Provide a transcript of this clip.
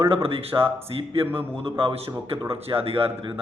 അവരുടെ പ്രതീക്ഷ CPM 3 പ്രാവശ്യമൊക്കെ തുടർച്ചയായി അധികാരത്തിലിരുന്ന.